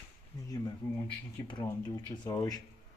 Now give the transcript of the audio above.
Widzimy wyłączniki prądu czy coś.